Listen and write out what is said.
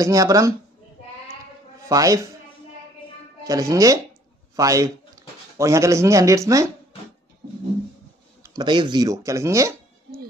लिखेंगे यहाँ पर हम 5, क्या लिखेंगे 5, और यहाँ क्या लिखेंगे हंड्रेड्स में बताइए 0, क्या लिखेंगे?